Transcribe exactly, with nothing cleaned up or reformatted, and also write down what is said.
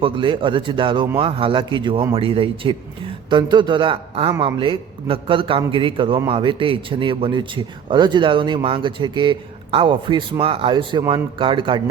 પગલે અરજદારોમાં હાલાકી જોવા મળી રહી છે. તંત્ર દ્વારા આ મામલે નક્કર કામગીરી કરવામાં આવે તે ઇચ્છનીય બન્યું છે. અરજદારોની માંગ છે કે આ ઓફિસમાં આયુષ્યમાન કાર્ડ કાઢનાર.